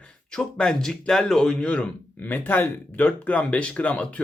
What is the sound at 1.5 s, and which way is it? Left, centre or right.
Speech, centre.